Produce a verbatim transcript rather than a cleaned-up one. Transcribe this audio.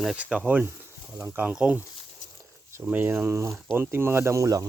Next kahon, walang kangkong. So may um, konting mga damo lang.